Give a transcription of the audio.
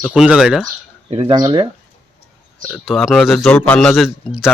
তো কোন জায়গায় এটা? এটা জাঙ্গালিয়া। তো আপনারা যে জল পান না যে।